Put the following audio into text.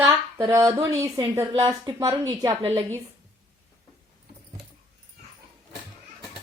तर दोन्ही सेंटरला स्टिप मारून घ्यायची आपल्याला लगेच.